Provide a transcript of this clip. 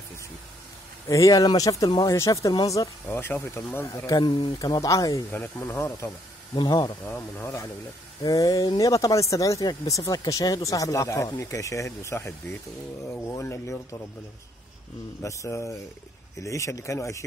فيه. هي لما شافت هي شافت المنظر. آه، شافت المنظر. كان وضعها إيه؟ كانت منهاره طبعا. منهاره. آه، منهاره على اولادها. النيابة طبعا استدعتك بصفتك كشاهد وصاحب العقار. استدعتني كشاهد وصاحب بيت، وقلنا اللي يرضى ربنا بس. العيشة اللي كانوا عايشين.